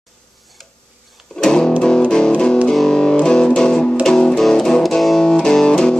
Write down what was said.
(no speech)